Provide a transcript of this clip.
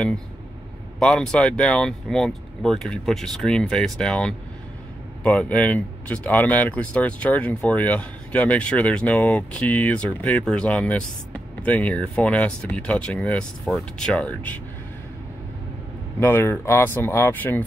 And bottom side down, it won't work if you put your screen face down, but then just automatically starts charging for you. You gotta make sure there's no keys or papers on this thing here. Your phone has to be touching this for it to charge. Another awesome option.